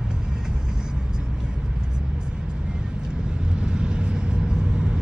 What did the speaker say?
(no speech)